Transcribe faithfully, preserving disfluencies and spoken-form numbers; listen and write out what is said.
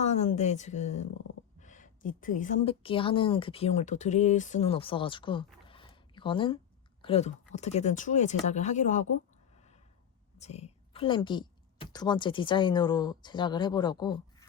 하는데 지금 뭐 니트 이삼백 개 하는 그 비용을 또 드릴 수는 없어가지고 이거는 그래도 어떻게든 추후에 제작을 하기로 하고 이제 plan B 두 번째 디자인으로 제작을 해보려고.